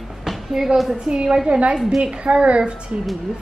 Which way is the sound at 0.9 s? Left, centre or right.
Right.